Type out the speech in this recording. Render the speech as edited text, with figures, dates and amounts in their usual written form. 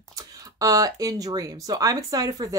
In Dream. So I'm excited for this.